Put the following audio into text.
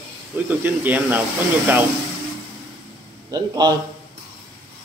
Quý cô chú anh chị em nào có nhu cầu đến coi.